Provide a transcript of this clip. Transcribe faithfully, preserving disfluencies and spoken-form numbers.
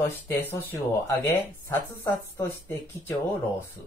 として蘇州を上げ、さつさつとして記帳を弄す。